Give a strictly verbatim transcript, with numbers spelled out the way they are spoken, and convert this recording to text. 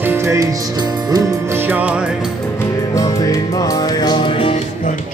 Taste of moonshine, enough in my eyes.